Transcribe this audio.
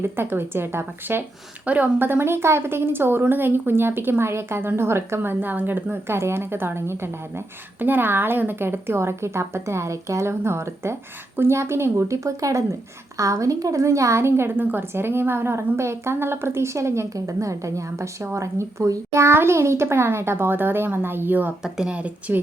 എടുത്തൊക്കെ വെച്ച് കേട്ടോ. പക്ഷേ ഒരു 9 മണിയൊക്കെ ആയപ്പോഴത്തേക്കിനും ചോറൂണ് കഴിഞ്ഞ് കുഞ്ഞാപ്പിക്ക് മഴയൊക്കെ ആയതുകൊണ്ട് ഉറക്കം വന്ന് അവൻ കിടന്ന് കരയാനൊക്കെ തുടങ്ങിയിട്ടുണ്ടായിരുന്നേ. അപ്പം ഞാൻ ആളെ ഒന്ന് കിടത്തി ഉറക്കിയിട്ട് അപ്പത്തിന് അരയ്ക്കാലോ എന്ന് ഓർത്ത് കുഞ്ഞാപ്പിനെയും കൂട്ടി പോയി കിടന്ന്. അവനും കിടന്ന് ഞാനും കിടന്നു. കുറച്ച് നേരം കഴിയുമ്പോൾ അവൻ ഉറങ്ങുമ്പോൾ ഏക്കാന്നുള്ള പ്രതീക്ഷയിലാണ് ഞാൻ കിടന്നു കേട്ടോ. ഞാൻ പക്ഷേ ഉറങ്ങിപ്പോയി. രാവിലെ എണീറ്റപ്പോഴാണ് കേട്ടോ ബോധോദയം വന്ന, അയ്യോ അപ്പത്തിന് അരച്ച്.